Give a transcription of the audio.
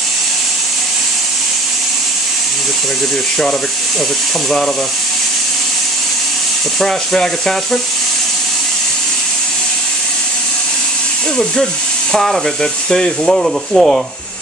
I'm just going to give you a shot of it as it comes out of the trash bag attachment. There's a good part of it that stays low to the floor.